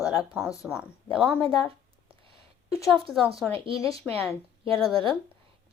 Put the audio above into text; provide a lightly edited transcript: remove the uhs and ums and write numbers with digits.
Alarak pansuman devam eder. 3 haftadan sonra iyileşmeyen yaraların